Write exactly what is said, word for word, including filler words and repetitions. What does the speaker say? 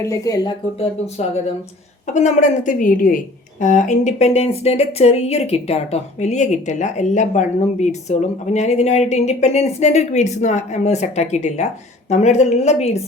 ലേക്ക് എല്ലാ കൂട്ടുകാർക്കും സ്വാഗതം. അപ്പം നമ്മുടെ ഇന്നത്തെ വീഡിയോയെ ഇൻഡിപെൻഡൻസ് ഡേന്റെ ചെറിയൊരു കിറ്റാണ് കേട്ടോ. വലിയ കിറ്റല്ല, എല്ലാ ബണ്ണും ബീഡ്സുകളും. അപ്പം ഞാൻ ഇതിന് വേണ്ടിയിട്ട് ഇൻഡിപെൻഡൻസ് ഡേന്റെ ബീഡ്സ് ഒന്നും നമ്മൾ സെറ്റാക്കിയിട്ടില്ല. നമ്മുടെ അടുത്തുള്ള ബീഡ്സ്.